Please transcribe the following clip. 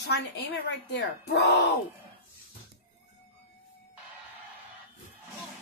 Trying to aim it right there. Bro!